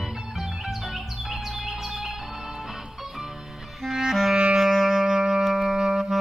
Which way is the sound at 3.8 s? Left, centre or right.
Centre.